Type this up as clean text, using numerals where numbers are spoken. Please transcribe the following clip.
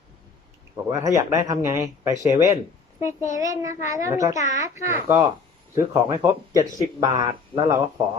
บอกว่าถ้าอยากได้ทำไงไปเซเว่น ไปเซเว่นนะคะแล้วมีการ์ดค่ะ แล้วก็ซื้อของให้ครบ 70 บาท แล้วเราก็ขอ